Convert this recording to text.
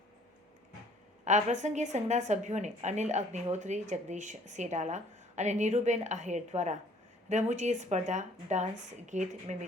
આ પ્રસંગે સંઘના સભ્યોને અનિલ અગ્નિહોત્રી, જગદીશ સેડાલા અને નીરુબેન આહિર દ્વારા રમૂજી સ્પર્ધા, ડાન્સ, ગીત, મિમિક્રી.